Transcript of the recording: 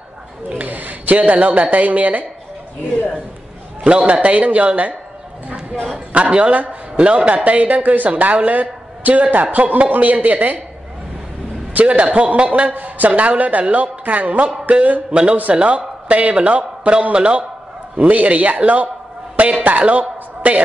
ជឿតែលោកដតីមានទេ? លោកដតីហ្នឹងយល់ណា? អត់យល់។ លោកដតីហ្នឹងគឺសំដៅលើជឿថាភពមុខមានទៀតទេ? ជឿតែភពមុខហ្នឹងសំដៅលើតែលោកខាងមុខ គឺមនុស្សលោក ទេវលោក ព្រហ្មលោក និរិយលោក បេតលោក តិ